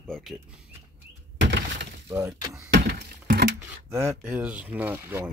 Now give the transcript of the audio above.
bucket. But that is not going.